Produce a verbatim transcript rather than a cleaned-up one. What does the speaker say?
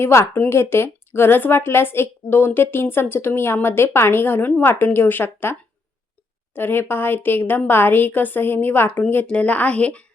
मी वाटून घेते. गरज वाटल्यास एक दोन ते तीन चमचे तुम्ही यामध्ये पाणी घालून वाटून घेऊ शकता. तर हे पहा, इथे एकदम बारीक असं हे मी वाटून घेतलेलं आहे.